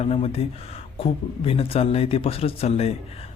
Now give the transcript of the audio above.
खूप भिनत चाललं आहे, ते पसरत चाललं आहे.